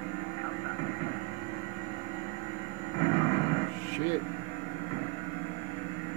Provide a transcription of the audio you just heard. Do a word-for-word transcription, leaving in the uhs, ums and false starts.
Shit.